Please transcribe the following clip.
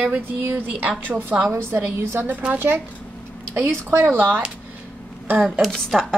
Share with you the actual flowers that I used on the project. I used quite a lot of